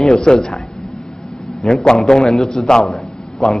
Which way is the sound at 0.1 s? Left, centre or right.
Centre.